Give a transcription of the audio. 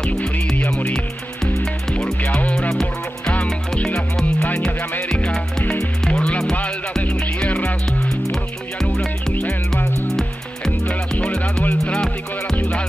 Sufrir y a morir, porque ahora por los campos y las montañas de América, por las faldas de sus sierras, por sus llanuras y sus selvas, entre la soledad o el tráfico de la ciudad.